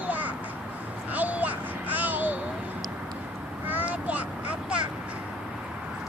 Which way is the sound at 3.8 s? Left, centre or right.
Centre.